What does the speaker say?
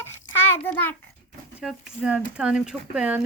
Kaydırak. Çok güzel bir tanem, çok beğendim.